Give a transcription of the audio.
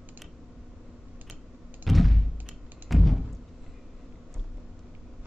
(no speech)